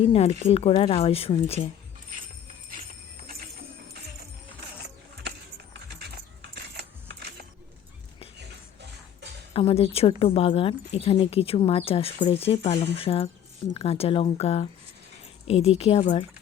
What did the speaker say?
নারকেল কোড়ার আওয়াজ শুনছে। আমাদের ছোট্ট বাগান, এখানে কিছু মাছ চাষ করেছে, পালং শাক, কাঁচা লঙ্কা। এদিকে আবার।